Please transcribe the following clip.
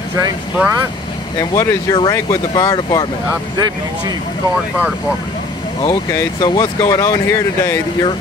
James Bryant. And what is your rank with the fire department? I'm Deputy Chief of Corinth Fire Department. Okay, so what's going on here today?